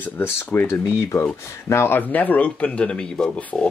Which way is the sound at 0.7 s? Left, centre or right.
Left.